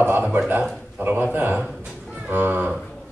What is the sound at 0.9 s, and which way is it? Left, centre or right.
A man's voice, right.